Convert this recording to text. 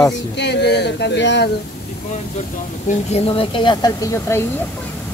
Gracias. ¿Qué lo cambiado? ¿Y que no ve que ya está el que yo traía, pues?